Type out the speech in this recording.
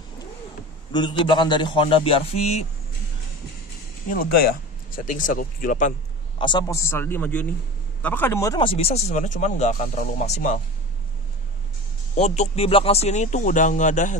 Duduk di belakang dari Honda BR-V ini lega ya, setting 178. Asal posisi di maju ini. Tapi kalau di motor masih bisa sih sebenarnya, cuman nggak akan terlalu maksimal. Untuk di belakang sini tuh udah nggak ada.